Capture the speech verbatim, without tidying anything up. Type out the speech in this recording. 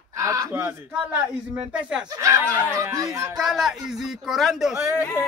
Actually. His color is Mentesius. His color is Corandos.